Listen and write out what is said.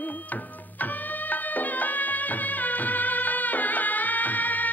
(no speech)